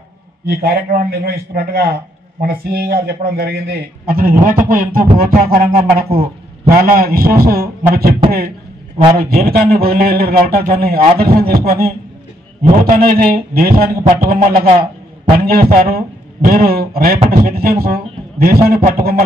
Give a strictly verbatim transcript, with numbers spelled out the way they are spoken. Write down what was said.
ఈ కార్యక్రమాన్ని నిర్వహిస్తున్నట్టుగా మన సిఐ గారు చెప్పడం జరిగింది. అతని యువతకు ఎంతో ప్రోత్సాహకరంగా మనకు చాలా ఇష్యూస్ మనకు చెప్పి వారి జీవితాన్ని వదిలి వెళ్ళారు కాబట్టి దాన్ని ఆదర్శం తీసుకొని యువత అనేది దేశానికి పట్టుకొమ్మలుగా పనిచేస్తారు. మీరు రేపటి సిటిజన్స్, దేశాన్ని పట్టుకొమ్మలు.